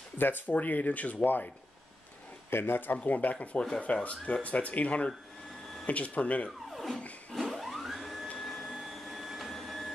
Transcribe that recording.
That's 48 inches wide. And I'm going back and forth that fast. That's 800 inches per minute.